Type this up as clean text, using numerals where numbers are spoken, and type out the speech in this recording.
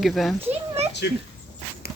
Gibi. Çık.